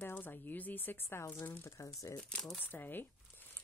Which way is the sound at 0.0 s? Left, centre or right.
Left.